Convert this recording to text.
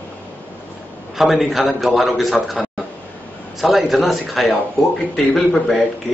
हमें नहीं खाना गंवारों के साथ खाना। साला इतना सिखाया आपको कि टेबल पे बैठ के।